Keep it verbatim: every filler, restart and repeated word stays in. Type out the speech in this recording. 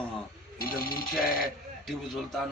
ಇದ್ರ ಮುಂಚೆ ಟಿಪ್ಪು ಸುಲ್ತಾನ್.